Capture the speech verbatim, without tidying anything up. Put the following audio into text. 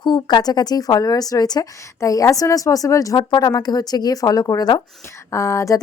খুব কাছাকাছি ফলোয়ার্স রয়েছে, তাই as soon as possible ঝটপট আমাকে হচ্ছে গিয়ে ফলো করে দাও, যাতে।